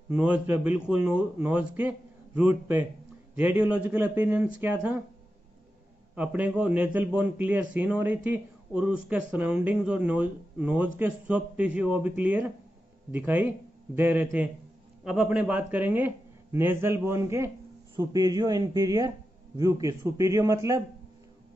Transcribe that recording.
Knows पे, बिल्कुल knows के रूट पे। रेडियोलॉजिकल अपीयरेंस क्या था? अपने को nasal bone clear scene हो रही थी और उसके सराउंडिंग जो नोज के सॉफ्ट टिश्यू वो भी क्लियर दिखाई दे रहे थे। अब अपने बात करेंगे नेजल बोन के superior inferior view के। सुपीरियर मतलब